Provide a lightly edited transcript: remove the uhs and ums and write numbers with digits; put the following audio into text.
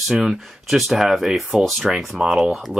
Soon, just to have a full-strength model.